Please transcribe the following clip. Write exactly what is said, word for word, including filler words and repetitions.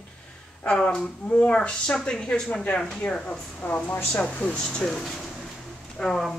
Um, more something, here's one down here of uh, Marcel Proust too. Um,